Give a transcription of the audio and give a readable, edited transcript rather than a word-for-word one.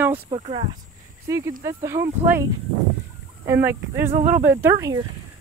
Else but grass. So you could, that's the home plate, and like there's a little bit of dirt here.